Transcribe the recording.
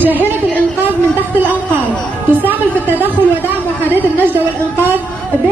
شاحنة الإنقاذ من تحت الأنقاض تستعمل في التدخل ودعم وحدات النجدة والإنقاذ.